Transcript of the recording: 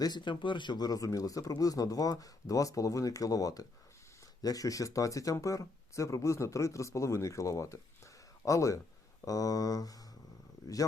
10 ампер, щоб ви розуміли, це приблизно 2-2,5 кВт. Якщо 16 ампер, це приблизно 3-3,5 кВт. Але я